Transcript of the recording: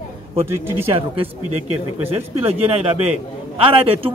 Potu itidisia eroko SP da ekerete kwesi. SP lo ijeni da ebe arai da etubu.